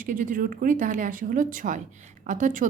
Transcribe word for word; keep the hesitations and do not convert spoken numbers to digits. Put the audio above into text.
যদি রুট করি তাহলে আসে হলো ছয়, অর্থাৎ।